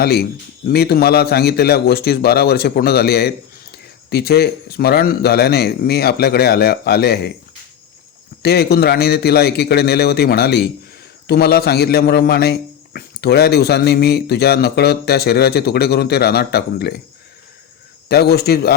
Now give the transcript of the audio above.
म्हणाली, मी तुम्हाला सांगितलेल्या गोष्टीस 12 वर्षे पूर्ण झाली आहेत. तिचे स्मरण झाल्याने मी आपल्याकडे आले आहे. ते ऐकून राणीने तिला एकीकडे नेले व ती म्हणाली, तू मला सांगितल्याप्रमाणे थोड्या दिवसांनी मी तुझ्या नकळत त्या शरीराचे तुकडे करून ते रानात टाकून दिले. त्या गोष्टी.